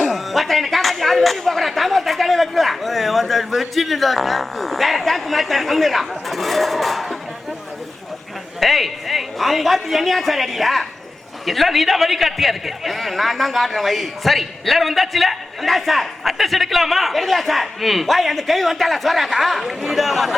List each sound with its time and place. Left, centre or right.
0.1 s a man's voice: centre
8.6 s a man's voice: centre